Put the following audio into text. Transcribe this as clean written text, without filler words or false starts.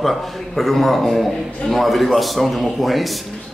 Para ver uma averiguação de uma ocorrência.